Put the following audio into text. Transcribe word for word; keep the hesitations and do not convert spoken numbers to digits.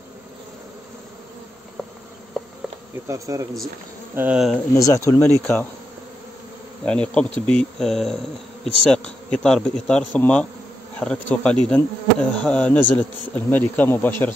إطار فارغ. آه نزعت الملكة، يعني قمت بإلصاق إطار بإطار ثم حركته قليلا، آه نزلت الملكة مباشرة.